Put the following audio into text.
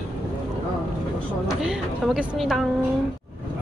잘 먹겠습니다.